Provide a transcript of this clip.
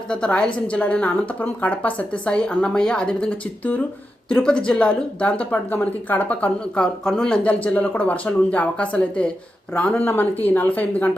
తర్వాత రాయలసీమ జిల్లాలైన అనంతపురం, కడప, సత్యసాయి, అన్నమయ్య, అదేవిధంగా చిత్తూరు, తిరుపతి జిల్లాలు, దాంతోపాటుగా మనకి కడప, కర్నూలు, నంద్యాల జిల్లాలో కూడా వర్షాలు ఉండే అవకాశాలు అయితే రానున్న మనకి 48 గంటల.